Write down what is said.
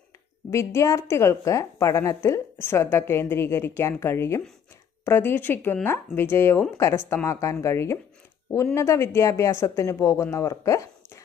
വിദ്യാർത്ഥികൾക്ക് പഠനത്തിൽ ശ്രദ്ധ കേന്ദ്രീകരിക്കാൻ കഴിയും. പ്രതീക്ഷിക്കുന്ന വിജയവും കരസ്ഥമാക്കാൻ കഴിയും. ഉന്നത വിദ്യാഭ്യാസത്തിന് പോകുന്നവർക്ക്.